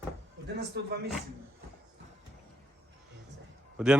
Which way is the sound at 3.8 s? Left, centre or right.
Centre.